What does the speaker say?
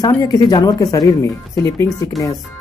इंसान या किसी जानवर के शरीर में स्लीपिंग सिकनेस।